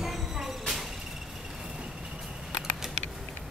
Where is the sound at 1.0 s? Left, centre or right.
Centre.